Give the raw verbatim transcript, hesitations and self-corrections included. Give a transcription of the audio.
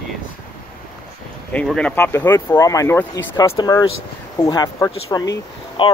Is. Okay, we're gonna pop the hood for all my Northeast customers who have purchased from me.